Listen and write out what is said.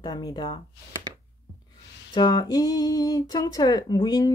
답니다. 자, 이 정찰 무인